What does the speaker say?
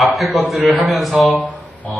앞에 것들을 하면서.